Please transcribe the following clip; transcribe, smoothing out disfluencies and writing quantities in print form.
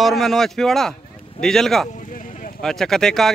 और मैं 9 HP वाला डीजल का। अच्छा कते का?